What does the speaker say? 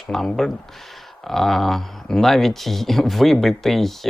Number. Навіть вибитий.